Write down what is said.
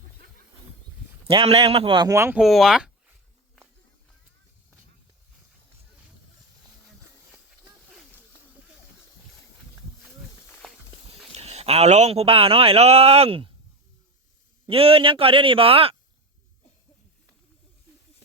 ยามแลงมาว่าหวงผัว เอาลงผู้บ่าวน้อยลง ยืนหยังก่อนเดี๋ยวนี้บ่